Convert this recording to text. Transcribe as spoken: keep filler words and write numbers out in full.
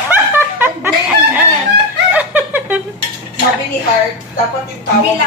Sabi ni Heart, dapat yung tawa.